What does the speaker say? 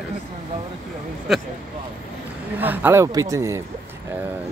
Ali evo pitanje,